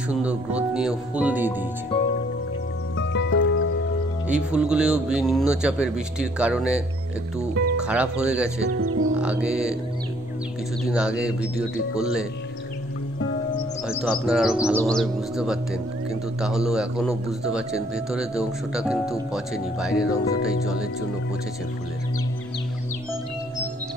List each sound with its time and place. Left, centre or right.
0.1 s speech: centre
3.0 s music: left
4.3 s speech: centre
8.6 s speech: right
9.2 s music: centre
10.9 s speech: centre
13.8 s speech: centre